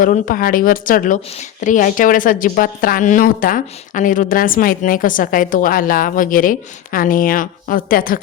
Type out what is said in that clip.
वरून पहाडीवर चढलो तर याच्या वेळेस अजिबात त्राण नव्हता आणि रुद्रांश माहीत नाही कसा काय तो आला वगैरे आणि त्या.